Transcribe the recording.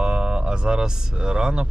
А зараз ранок.